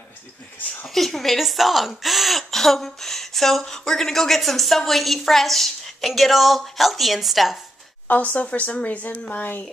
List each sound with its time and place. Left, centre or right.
0.8 s speech: centre
8.1 s a woman's voice: left